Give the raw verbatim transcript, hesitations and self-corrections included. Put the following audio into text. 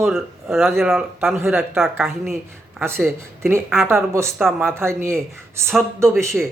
রাজিয়াল্লাহু তানহের একটা কাহিনী আছে, তিনি আটার বস্তা মাথায় নিয়ে ছদ্মবেশে।